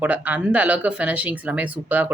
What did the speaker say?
கூட அந்த அளவுக்கு ஃபினிஷிங்ஸ் எல்லாமே சூப்பராக.